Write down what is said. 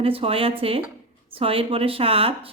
এখানে 6 আছে, 6-এর পরে 7।